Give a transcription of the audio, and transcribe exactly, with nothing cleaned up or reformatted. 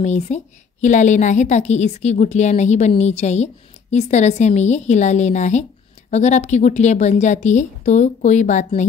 हमें इसे हिला लेना है ताकि इसकी गुठलियाँ नहीं बननी चाहिए। इस तरह से हमें ये हिला लेना है। अगर आपकी गुठलियाँ बन जाती है तो कोई बात नहीं।